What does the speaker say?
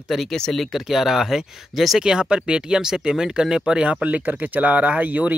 तरीके से लिख करके आ रहा है। जैसे कि यहाँ पर पेटीएम से पेमेंट करने पर यहाँ पर लिख करके चला आ रहा है योर।